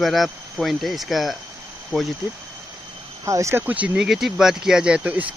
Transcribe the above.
बड़ा पॉइंट है इसका पॉजिटिव। हाँ, इसका कुछ नेगेटिव बात किया जाए तो इस।